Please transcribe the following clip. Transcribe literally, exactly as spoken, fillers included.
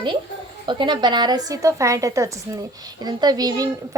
ఓకేనా? బనారసీతో ప్యాంట్ అయితే వచ్చేసింది. ఇదంతా వీవింగ్.